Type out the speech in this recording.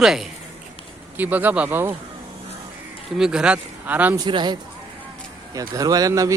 आहे की बघा बाबा हो, तुम्ही घरात आरामशीर आहेत, या घरवाल्यांना बी.